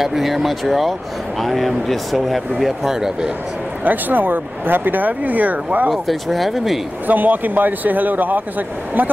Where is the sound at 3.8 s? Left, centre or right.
Right.